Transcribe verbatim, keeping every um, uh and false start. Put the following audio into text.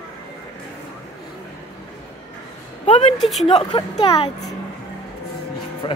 What did you not click, Dad? You press.